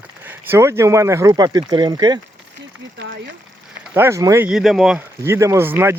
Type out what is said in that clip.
Сьогодні у мене група підтримки. Всіх вітаю. Також ми їдемо з